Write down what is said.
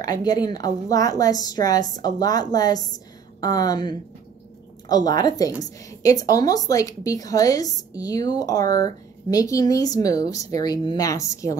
I'm getting a lot less stress, a lot less, a lot of things. It's almost like because you are making these moves, very masculine.